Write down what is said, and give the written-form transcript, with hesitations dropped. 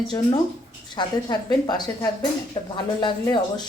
জন্য সাথে থাকবেন, পাশে থাকবেন। একটা ভালো লাগলে অবশ্যই।